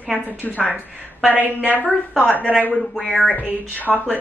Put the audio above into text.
Pants like 2 times, but I never thought that I would wear a chocolate